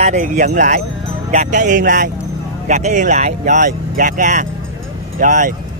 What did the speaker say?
Thì dựng lại, gạt cái yên lại, gạt cái yên lại, rồi gạt ra, rồi.